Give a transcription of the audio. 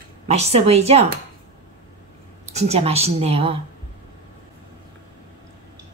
맛있어 보이죠? 진짜 맛있네요.